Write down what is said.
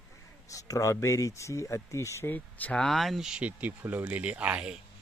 स्ट्रॉबेरीची अतिशय छान शेती फुलवलेली आहे.